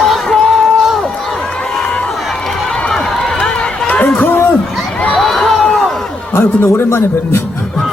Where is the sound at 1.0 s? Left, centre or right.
Centre.